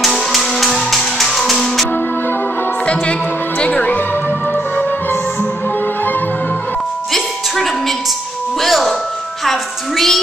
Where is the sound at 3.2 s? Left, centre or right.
Left.